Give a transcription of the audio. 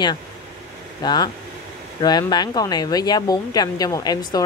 Nha. Đó. Rồi em bán con này với giá 400 cho một em.